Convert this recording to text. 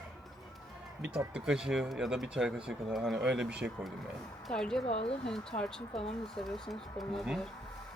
Bir tatlı kaşığı ya da bir çay kaşığı kadar, hani öyle bir şey koydum yani. Tercihe bağlı. Hani tarçın falan da seviyorsanız konulabilir.